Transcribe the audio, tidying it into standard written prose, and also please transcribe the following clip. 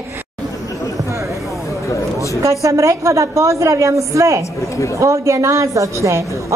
Kad sam rekla da pozdravljam sve ovdje nazočne.